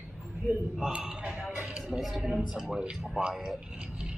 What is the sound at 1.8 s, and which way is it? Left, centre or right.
A man's voice, centre.